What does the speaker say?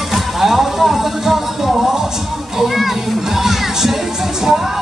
来哦，大声告诉我，谁最强？